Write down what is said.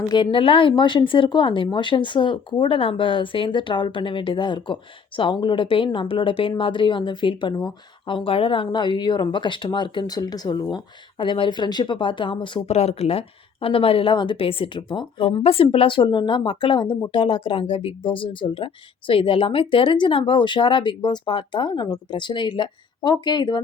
அங்கே என்னெல்லாம் இமோஷன்ஸ் இருக்கோ அந்த இமோஷன்ஸு கூட நம்ம சேர்ந்து ட்ராவல் பண்ண வேண்டியதாக இருக்கும். ஸோ அவங்களோட பெயின் நம்மளோட பெயின் மாதிரி வந்து ஃபீல் பண்ணுவோம். அவங்க அழறாங்கன்னா ஐயோ ரொம்ப கஷ்டமாக இருக்குதுன்னு சொல்லிட்டு சொல்லுவோம். அதே மாதிரி ஃப்ரெண்ட்ஷிப்பை பார்த்து ஆமாம் சூப்பராக இருக்குல்ல அந்த மாதிரிலாம் வந்து பேசிகிட்ருப்போம். ரொம்ப சிம்பிளாக சொல்லணுன்னா மக்களை வந்து முட்டாளாக்குறாங்க பிக் பாஸ்ன்னு சொல்கிறேன். ஸோ இது எல்லாமே தெரிஞ்சு நம்ம உஷாராக பிக் பாஸ் பார்த்தா நமக்கு பிரச்சனை இல்லை. ஓகே, இது வந்து.